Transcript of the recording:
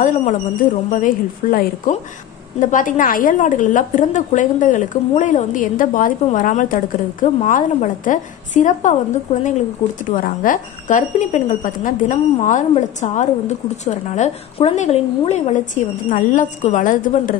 மாதுளம்பழம் வந்து ரொம்பவே ஹெல்ப்ஃபுல்லாக இருக்கும். இந்த பார்த்தீங்கன்னா அயல் நாடுகளெல்லாம் பிறந்த குழந்தைகளுக்கு மூளையில் வந்து எந்த பாதிப்பும் வராமல் தடுக்கிறதுக்கு மாதுளம்பழத்தை சிறப்பாக வந்து குழந்தைங்களுக்கு கொடுத்துட்டு வராங்க. கர்ப்பிணி பெண்கள் பார்த்தீங்கன்னா தினமும் மாதுளம்பழ சாறு வந்து குடிச்சு வரனால குழந்தைகளின் மூளை வளர்ச்சியை வந்து நல்லா இது பண்ணுறது.